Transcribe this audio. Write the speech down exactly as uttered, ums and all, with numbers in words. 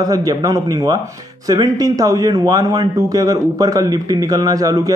सा gap down opening हुआ। Seventeen thousand one one two के अगर ऊपर कल निफ्टी निकलना चालू किया।